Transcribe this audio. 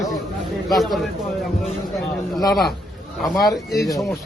রাস্তা না, না, আমার এই সমস্যা।